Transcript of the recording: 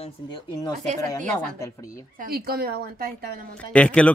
Encendido y no sé, pero ella no aguanta el frío. ¿Y cómo iba a aguantar si estaba en la montaña? Es que lo